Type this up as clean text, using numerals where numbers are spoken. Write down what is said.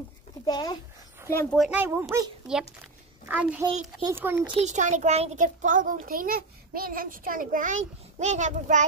Today, playing Fortnite, won't we? Yep. And he's trying to grind to get full gold Tina. Me and him's trying to grind. Me and him are very